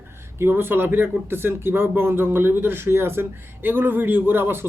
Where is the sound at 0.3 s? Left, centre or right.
Right.